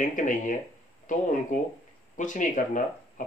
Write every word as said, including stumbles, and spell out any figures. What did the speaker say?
Link नहीं है तो उनको कुछ नहीं करना।